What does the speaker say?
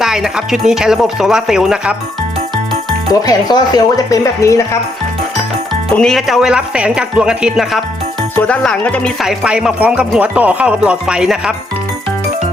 ได้นะครับ ชุดนี้ใช้ระบบโซลาร์เซลล์นะครับ ตัวแผงโซลาร์เซลล์ก็จะเป็นแบบนี้นะครับ ตรงนี้ก็จะเอาไว้รับแสงจากดวงอาทิตย์นะครับ ส่วนด้านหลังก็จะมีสายไฟมาพร้อมกับหัวต่อเข้ากับหลอดไฟนะครับ